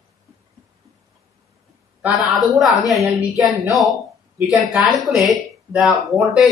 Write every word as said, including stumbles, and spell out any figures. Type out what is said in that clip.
കാരണം അതുകൂടെ അറിഞ്ഞു കഴിഞ്ഞാൽ we can know we can calculate the voltage.